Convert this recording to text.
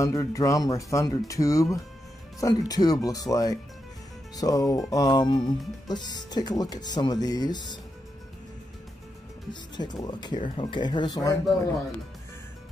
Thunderdrum or Thunder Tube. Thunder Tube looks like. So let's take a look at some of these. Let's take a look here. Okay, here's one. One.